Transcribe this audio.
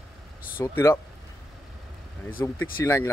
Số tự động. Đấy, dung tích xi lanh là.